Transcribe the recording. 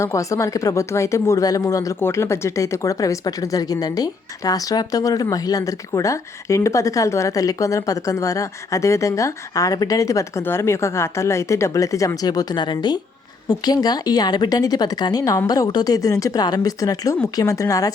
కోసం మనకి ప్రభుత్వం అయితే 3,300 కోట్ల బడ్జెట్ అయితే కూడా ప్రవేశపెట్టడం జరిగిందండి. రాష్ట్ర వ్యాప్తంగా ఉన్న మహిళలందరికీ కూడా రెండు పథకాల ద్వారా, తల్లికి వందనం పథకం ద్వారా, అదేవిధంగా ఆడబిడ్డ నిధి పథకం ద్వారా మీ యొక్క ఖాతాల్లో అయితే డబ్బులు అయితే జమ చేయబోతున్నారండి. ముఖ్యంగా ఈ ఆడబిడ్డ నిధి పథకాన్ని నవంబర్ 1వ తేదీ నుంచి ప్రారంభిస్తున్నట్లు ముఖ్యమంత్రి నారా